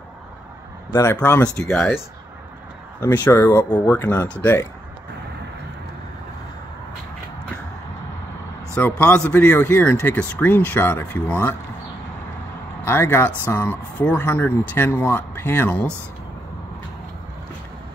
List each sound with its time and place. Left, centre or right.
0.9 s speech: centre
3.0 s speech: centre
8.7 s speech: centre
12.8 s speech: centre